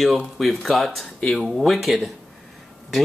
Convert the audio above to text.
We've got a wicked.